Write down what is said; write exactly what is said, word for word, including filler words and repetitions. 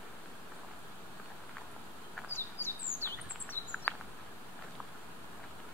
(no speech)